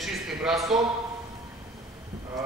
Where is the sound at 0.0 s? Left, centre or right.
Centre.